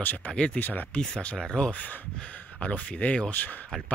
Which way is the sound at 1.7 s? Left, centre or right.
Left.